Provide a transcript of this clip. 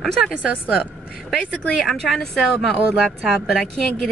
I'm talking so slow. Basically, I'm trying to sell my old laptop, but I can't get